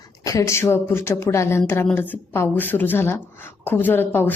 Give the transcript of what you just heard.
खेड शिवापूरच्या पुढे आल्यानंतर आम्हाला पाऊस सुरू झाला. खूप जोरात पाऊस.